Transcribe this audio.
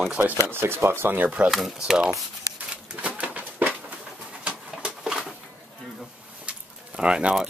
Because I spent $6 on your present, so. Here you go. All right, now.